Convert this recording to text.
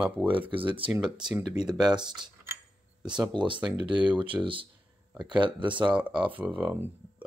Up with, because it seemed to be the best, the simplest thing to do, which is I cut this out off of